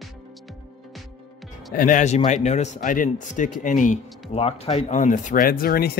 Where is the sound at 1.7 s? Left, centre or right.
Left.